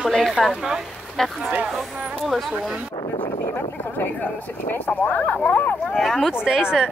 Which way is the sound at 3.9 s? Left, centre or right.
Left.